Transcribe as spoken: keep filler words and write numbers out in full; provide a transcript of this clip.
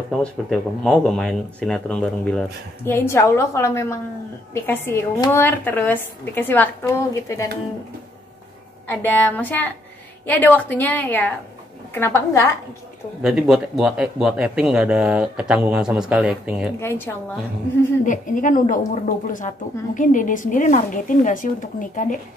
Kamu seperti apa? Mau gak main sinetron bareng Billar? Ya insya Allah kalau memang dikasih umur, terus dikasih waktu gitu, dan ada maksudnya ya ada waktunya ya kenapa enggak gitu. Berarti buat buat buat acting nggak ada kecanggungan sama sekali acting ya? Enggak, insya Allah. Hmm. Dek, ini kan udah umur dua puluh satu. Hmm. Mungkin Dede sendiri nargetin nggak sih untuk nikah, Dek?